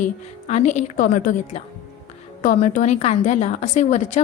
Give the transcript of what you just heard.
आणि एक टोमॅटो घेतला. टोमॅटो आणि कांद्याला असे वरच्या.